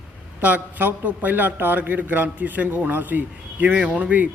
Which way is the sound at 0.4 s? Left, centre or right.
Right.